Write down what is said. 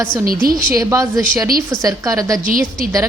ನಿಧಿ ಶೆಹಬಾಜ್ ಶರೀಫ್ ಸರ್ಕಾರದ ಜಿಎಸ್ಟಿ ದರ.